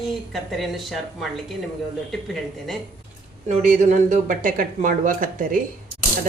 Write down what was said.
ಈ ಕತ್ತರಿಯನ್ನು ಶಾರ್ಪ್ ಮಾಡಲಿಕ್ಕೆ ನಿಮಗೆ ಒಂದು ಟಿಪ್ ಹೇಳ್ತೇನೆ. ನೋಡಿ, ಇದು ನಂದು ಬಟ್ಟೆ ಕಟ್ ಮಾಡುವ ಕತ್ತರಿ.